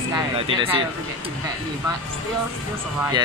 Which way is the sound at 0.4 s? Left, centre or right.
Centre.